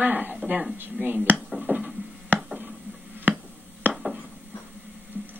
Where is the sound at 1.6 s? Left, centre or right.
Right.